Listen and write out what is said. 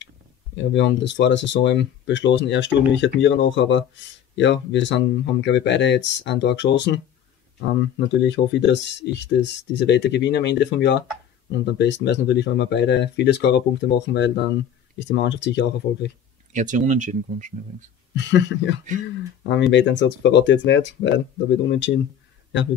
Ja, wir haben das vor der Saison eben beschlossen, er Sturm, ich Admira noch, aber ja, wir haben, glaube ich, beide jetzt ein Tor geschossen. Natürlich hoffe ich, dass ich diese Wette gewinne am Ende vom Jahr. Und am besten wäre es natürlich, wenn wir beide viele Scorerpunkte machen, weil dann ist die Mannschaft sicher auch erfolgreich. Er hat sich unentschieden gewünscht übrigens. Ja, im Wetteinsatz verrate ich jetzt nicht, weil da wird unentschieden. Ja, wird